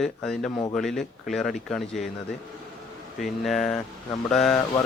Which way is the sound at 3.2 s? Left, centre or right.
Centre.